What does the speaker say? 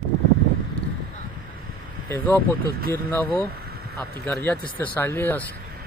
Εδώ από τον Τύρναβο, από την καρδιά της Θεσσαλίας.